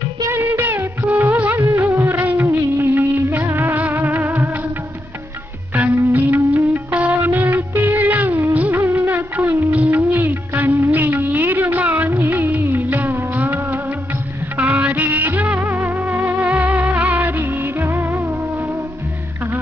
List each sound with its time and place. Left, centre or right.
0.3 s music of bollywood: right
1.6 s music: right
2.4 s music of bollywood: right
5.8 s music: right